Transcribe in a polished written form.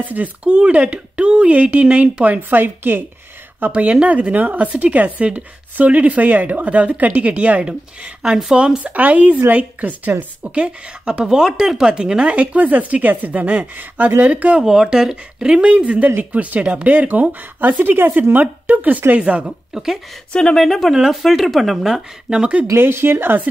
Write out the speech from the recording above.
Acid is cooled at 289.5 K. அப்போ என்ன ஆகுதுன்னா acetic acid solidify ஆகிடும், அதாவது கட்டி கட்டியாக ஆகிடும், and forms ice like crystals. Okay, அப்போ வாட்டர் பார்த்தீங்கன்னா எக்வஸ் அசிட்டிக் ஆசிட் தானே, அதில் இருக்க water remains in the liquid state, அப்படியே இருக்கும். அசிட்டிக் ஆசிட் மட்டும் கிறிஸ்டலைஸ் ஆகும். ஓகே, ஸோ நம்ம என்ன பண்ணலாம், ஃபில்டர் பண்ணோம்னா நமக்கு கிளேஷியல் ஆசிட்.